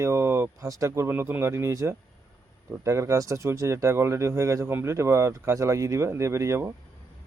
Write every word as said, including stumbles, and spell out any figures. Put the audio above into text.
ও fast tag করবে, নতুন গাড়ি নিয়েছে। তো ট্যাগের কাজটা চলছে, যে ট্যাগ অলরেডি হয়ে গেছে কমপ্লিট, এবার কাঁচা লাগিয়ে দিবে, দিয়ে বেরিয়ে যাবো।